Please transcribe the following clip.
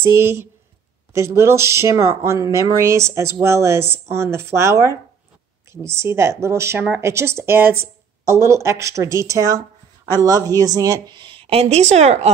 See the little shimmer on Memories as well as on the flower. Can you see that little shimmer? It just adds a little extra detail. I love using it. And these are